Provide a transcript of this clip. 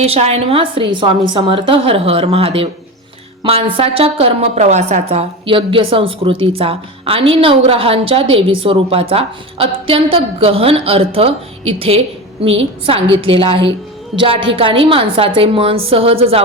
गणेशाय नमः. श्री स्वामी समर्थ. हर हर महादेव. माणसाच्या कर्मप्रवासाचा, यज्ञ संस्कृतीचा आणि नवग्रहांच्या देवी स्वरूपाचा अत्यंत गहन अर्थ इथे मी सांगितलेला आहे. ज्या ठिकाणी माणसाचे मन सहज जाऊ.